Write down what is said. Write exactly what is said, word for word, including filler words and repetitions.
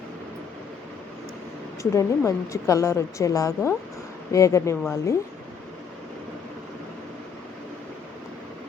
చూడండి, మంచి కలర్ వచ్చేలాగా వేగనివ్వాలి.